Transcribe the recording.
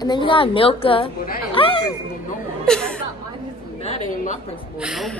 And then we got Milka. That ain't my principal no more.